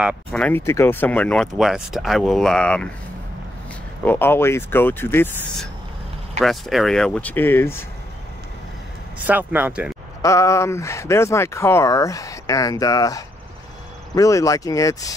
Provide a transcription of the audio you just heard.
When I need to go somewhere northwest, I will always go to this rest area, which is South Mountain. There's my car, and really liking it.